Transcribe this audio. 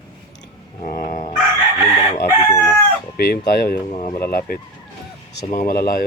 Mindanao Avenue, no? So PM tayo yung mga malalapit. Sa mga malalayo.